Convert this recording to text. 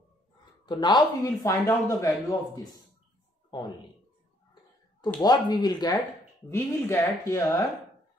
So now we will find out the value of this only. So what we will get? We will get here.